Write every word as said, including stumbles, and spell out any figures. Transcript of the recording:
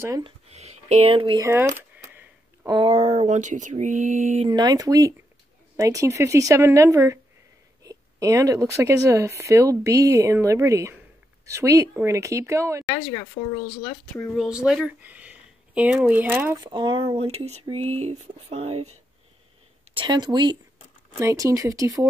In. And we have our one, two, three, ninth wheat, nineteen fifty-seven Denver. And it looks like it's a filled B in Liberty. Sweet. We're going to keep going. Guys, we got four rolls left, three rolls later. And we have our one, two, three, four, five, tenth wheat, nineteen fifty-four.